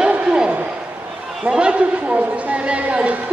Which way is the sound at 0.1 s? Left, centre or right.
Right.